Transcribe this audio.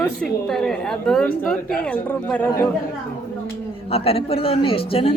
ಸಿಗ್ತಾರೆ, ಅದೊಂದಕ್ಕೆ ಎಲ್ಲರೂ ಬರೋದು. ಆ ಕನಕಪುರದವ್ರನ್ನ ಎಷ್ಟು ಜನ.